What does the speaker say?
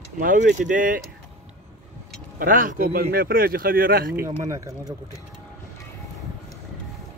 ما وویل چې دی راخ کو، بس مې پرې چې ښه دی راخ کړي. منع کنه د کوټې.